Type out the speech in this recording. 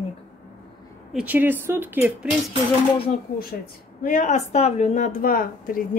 И через сутки, в принципе, уже можно кушать. Но я оставлю на 2-3 дня.